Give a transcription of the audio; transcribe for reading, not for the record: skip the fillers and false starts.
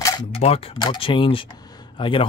The buck change. I get a